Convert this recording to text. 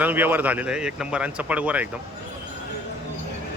व्यवहार झालेला आहे. एक नंबर आणि चपड गोरा आहे एकदम.